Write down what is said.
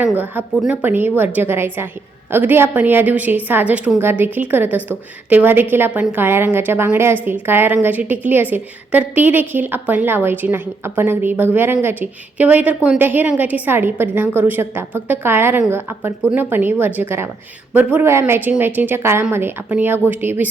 रंग हा पूर्णपणे वर्ज्य करायचा आहे. अगदी आपण या दिवशी साज शृंगार देखील करत असतो, तेव्हा देखील आपण काळ्या रंगाच्या बांगड्या असतील, काळ्या रंगाची टिकली असेल तर ती देखील आपण लावायची नाही. आपण अगदी भगव्या रंगाची किंवा इतर कोणत्याही रंगाची साडी परिधान करू शकता, फक्त काळा रंग आपण पूर्णपणे वर्ज्य करावा. भरपूर वेळा मॅचिंगच्या काळामध्ये आपण या गोष्टी.